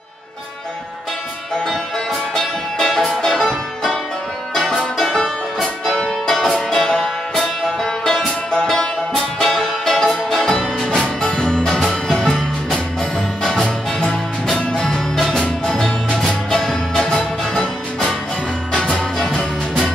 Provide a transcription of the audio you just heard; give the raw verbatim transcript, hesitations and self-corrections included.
(no speech)